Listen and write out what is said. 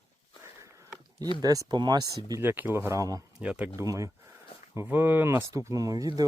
І десь по масі біля кілограма, я так думаю. В наступному відео.